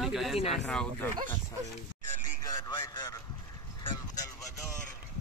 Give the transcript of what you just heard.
Pilipinas. Araw ng kasal. Legal advisor Salvador.